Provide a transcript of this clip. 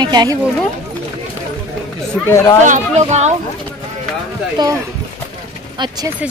मैं क्या ही बोलूँ। तो आप लोग आओ तो अच्छे से।